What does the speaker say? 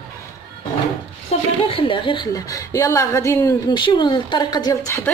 صافي غير خليها غير خليها. يلا غادي نمشيو للطريقة ديال التحضير.